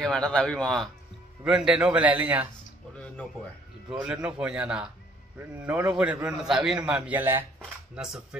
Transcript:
ကဲမးတၢ်သးဝံၣ်မး, ဘျီနတဲနိဖဲလဲၣ်လၢညါ, ဘျီလၢနိဖိညါနီၤ, နိဖိန့ၣ် ဘျီနသးဝံၣ်နမၤမံၤလဲၣ်,